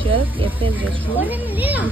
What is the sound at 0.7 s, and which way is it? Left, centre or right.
Speech, centre.